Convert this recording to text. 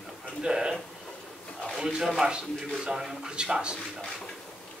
그런데 오늘 제가 말씀드리고자 하는 건 그렇지가 않습니다.